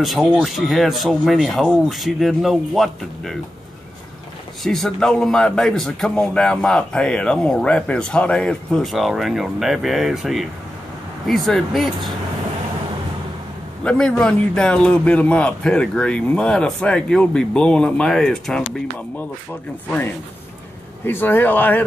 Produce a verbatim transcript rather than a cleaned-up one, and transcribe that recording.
This whore, she had so many hoes, she didn't know what to do. She said, Dolemite, baby, said, come on down my pad. I'm gonna wrap this hot ass puss all around your nappy ass head. He said, bitch, let me run you down a little bit of my pedigree. Matter of fact, you'll be blowing up my ass trying to be my motherfucking friend. He said, hell, I had